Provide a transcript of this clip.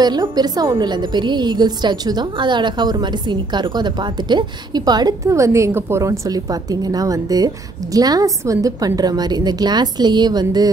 பெருசாக ஒன்றும் இல்லை, அந்த பெரிய ஈகிள் ஸ்டாச்சு தான். அது அழகாக ஒரு மாதிரி சீனிக்காக இருக்கும். அதை பார்த்துட்டு இப்போ அடுத்து வந்து எங்கே போகிறோம்னு சொல்லி பார்த்தீங்கன்னா வந்து கிளாஸ் வந்து பண்ணுற மாதிரி, இந்த கிளாஸ்லேயே வந்து